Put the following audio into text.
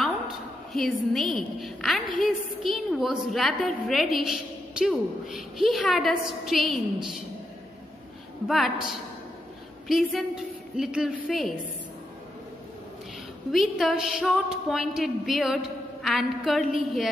His neck, and his skin was rather reddish too. He had a strange but pleasant little face with a short pointed beard and curly hair.